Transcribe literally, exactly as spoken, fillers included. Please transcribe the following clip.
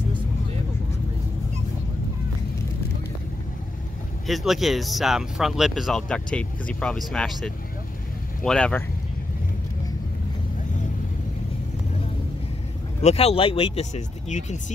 His look, his um, front lip is all duct taped because he probably smashed it. Whatever. Look how lightweight this is. You can see.